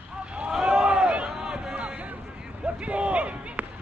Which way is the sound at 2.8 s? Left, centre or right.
Right.